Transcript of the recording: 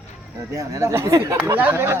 எல்லாரும்.